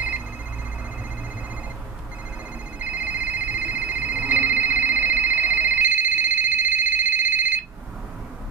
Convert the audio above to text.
(no speech)